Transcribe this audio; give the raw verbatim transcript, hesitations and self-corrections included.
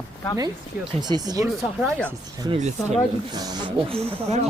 Ne? Kimseyi Yeni Sahra ya. Şunu bile Sahra gibi. Of.